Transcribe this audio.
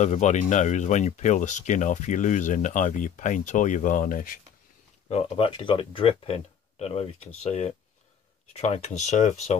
Everybody knows when you peel the skin off, you're losing either your paint or your varnish. Look, I've actually got it dripping. Don't know if you can see it. To try and conserve some.